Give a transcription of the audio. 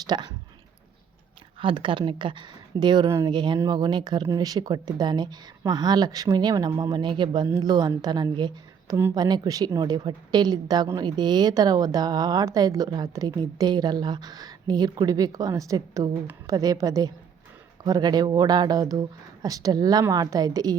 ಆದ ಕಾರಣಕ್ಕೆ ದೇವರು ನನಗೆ ಹೆಣ್ಮಗುನೇ ಕರುಣಿಸಿ ಕೊಟ್ಟಿದ್ದಾನೆ. ಮಹಾಲಕ್ಷ್ಮಿನೇ ನಮ್ಮ ಮನೆಗೆ ಬಂದಳು ಅಂತ ನನಗೆ ತುಂಬಾ ಖುಷಿ. ನೋಡಿ, ಹೊಟ್ಟೆಯಲ್ಲಿದ್ದಾಗೂ ಇದೇ ಥರ ಒದ್ದಾಡ್ತಾಯಿದ್ಲು. ರಾತ್ರಿ ನಿದ್ದೆ ಇರಲ್ಲ, ನೀರು ಕುಡಿಬೇಕು ಅನ್ನಿಸ್ತಿತ್ತು, ಪದೇ ಪದೇ ಹೊರಗಡೆ ಓಡಾಡೋದು ಅಷ್ಟೆಲ್ಲ ಮಾಡ್ತಾಯಿದ್ದೆ.